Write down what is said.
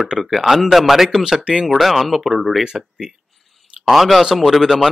இருக்கு. அந்த மறைக்கும் சக்தியும் கூட ஆன்ம பொருளுடைய சக்தி. ஆகாசம் ஒரு விதமான